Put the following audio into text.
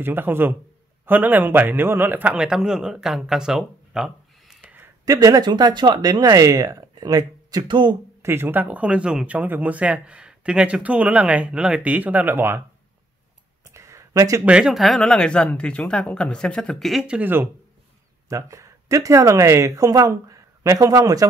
Thì chúng ta không dùng. Hơn nữa ngày mùng 7 nếu mà nó lại phạm ngày tam nương nữa càng càng xấu. Đó. Tiếp đến là chúng ta chọn đến ngày ngày trực thu thì chúng ta cũng không nên dùng trong cái việc mua xe. Thì ngày trực thu nó là ngày Tý, chúng ta loại bỏ. Ngày trực bế trong tháng nó là ngày Dần thì chúng ta cũng cần phải xem xét thật kỹ trước khi dùng. Đó. Tiếp theo là ngày không vong. Ngày không vong ở trong